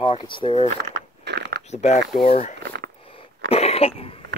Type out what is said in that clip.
Pockets there. There's the back door.